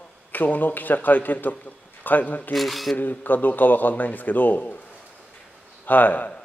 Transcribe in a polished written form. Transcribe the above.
今日の記者会見と関係してるかどうかわかんないんですけど、はい。